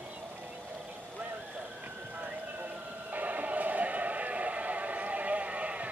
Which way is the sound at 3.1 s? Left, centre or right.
Right.